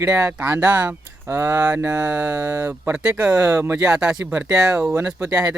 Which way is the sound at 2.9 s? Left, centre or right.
Centre.